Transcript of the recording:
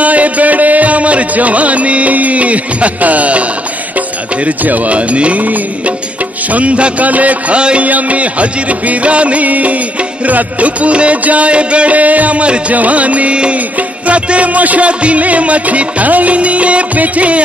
বেড়ে আমার জওয়ানি, সাধের জওয়ানি। সন্ধ্যাকালে খাই আমি হাজির বিরানি, রাত দুপুরে যায় বেড়ে আমার জওয়ানি। রাতে মশা দিনে মাছি তাই নিয়ে বেঁচে।